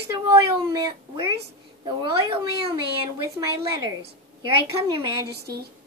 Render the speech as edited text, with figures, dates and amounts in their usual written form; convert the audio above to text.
Where's the royal mailman with my letters? Here I come, Your Majesty.